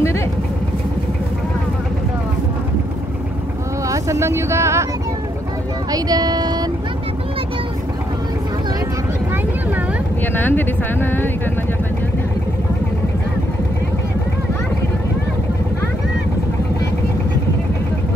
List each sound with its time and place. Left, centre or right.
3.9 s vehicle: right
5.9 s music: right
10.2 s speech: left